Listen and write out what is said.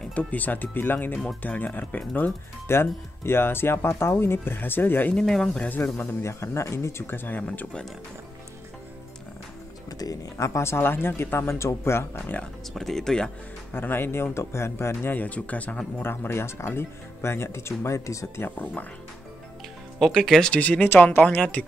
Itu bisa dibilang ini modalnya Rp0, dan ya siapa tahu ini berhasil ya. Ini memang berhasil teman-teman ya, karena ini juga saya mencobanya ya. Nah, seperti ini. Apa salahnya kita mencoba kan ya, seperti itu ya. Karena ini untuk bahan-bahannya ya juga sangat murah meriah sekali, banyak dijumpai di setiap rumah. Oke guys, di sini contohnya di